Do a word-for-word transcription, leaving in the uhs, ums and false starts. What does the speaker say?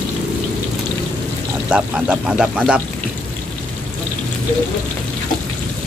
Mantap, mantap, mantap, mantap.